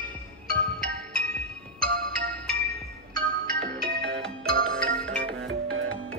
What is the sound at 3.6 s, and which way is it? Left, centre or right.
Music, right.